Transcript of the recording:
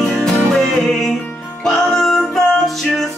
Away while the vultures.